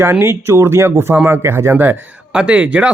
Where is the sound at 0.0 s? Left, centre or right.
Right.